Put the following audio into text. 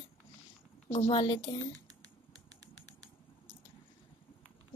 घुमा लेते हैं।